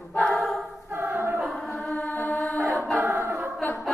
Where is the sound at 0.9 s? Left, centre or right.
Right.